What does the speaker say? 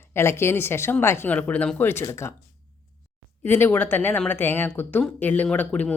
ഇളക്കിയതിന് ശേഷം ബാക്കിയും കൂടെ കൂടി നമുക്ക് ഒഴിച്ചെടുക്കാം. ഇതിന്റെ കൂടെ തന്നെ നമ്മുടെ തേങ്ങാക്കുത്തും എള്ളും കൂടെ കൂടി.